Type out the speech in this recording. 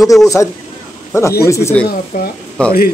के वो शायद है ना 19-20 रहेगा। आपका। हाँ।